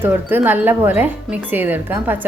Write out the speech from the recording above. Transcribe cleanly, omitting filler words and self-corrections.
കൊടുത്ത് നല്ലപോലെ മിക്സ് ചെയ്തെടുക്കാം. പച്ച